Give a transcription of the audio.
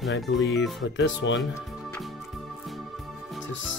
And I believe with this one, to